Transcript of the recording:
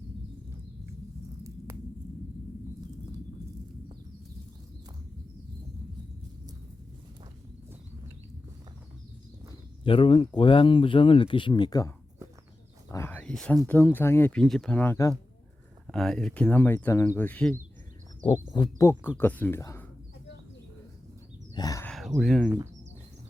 여러분, 고향무정을 느끼십니까? 이 산정상에 빈집 하나가 이렇게 남아있다는 것이 꼭 국보급 같습니다. 야, 우리는